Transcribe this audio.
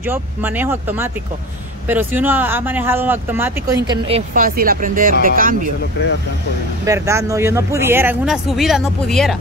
Yo manejo automático, pero si uno ha manejado automático, dicen que es fácil aprender de cambio. No se lo crea tanto, ¿verdad? No, yo no pudiera, en una subida no pudiera.